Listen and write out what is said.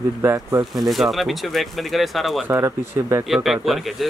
With back work मिलेगा आपको। पीछे बैक में दिख रहा है सारा वर्क, सारा पीछे बैक वर्क आता है।